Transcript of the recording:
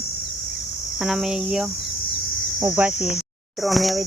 અને અમે અહીંયા ઊભા છીએ. મિત્રો, અમે હવે.